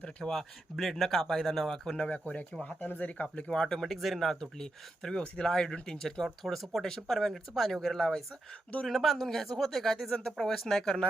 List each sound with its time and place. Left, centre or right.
0.3 s speech: centre
2.0 s speech: left
3.8 s speech: centre